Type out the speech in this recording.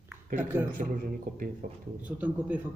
Pak Předložení kopie faktury. Jsou tam kopie.